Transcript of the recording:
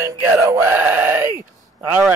Get away! All right.